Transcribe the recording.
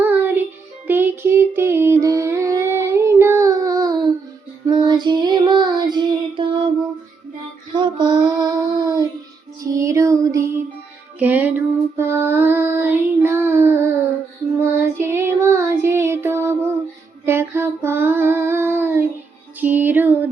দেখিতে দেয় না। মাঝে মাঝে তব দেখা পাই, চিরদিন কেন পাই না। মাঝে মাঝে তব দেখা পাই, চিরদিন।